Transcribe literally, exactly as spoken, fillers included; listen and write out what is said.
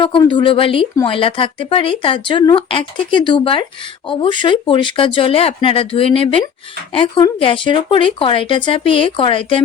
রকম ধুলোবালি ময়লা থাকতে পারে, তার জন্য এক থেকে দুবার অবশ্যই পরিষ্কার জলে আপনারা ধুয়ে নেবেন। এখন গ্যাসের ওপরে কড়াইটা চাপিয়ে কড়াইতে।